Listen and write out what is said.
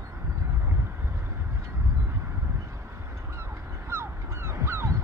(no speech)